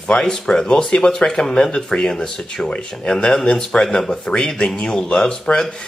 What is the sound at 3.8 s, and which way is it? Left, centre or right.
Speech, centre.